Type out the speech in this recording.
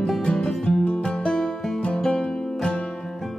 (no speech)